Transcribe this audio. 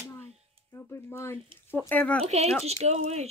Mine. You'll be mine forever. Okay, just go away.